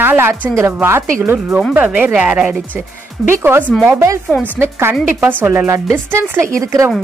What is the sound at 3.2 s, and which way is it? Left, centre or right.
A woman's voice, right.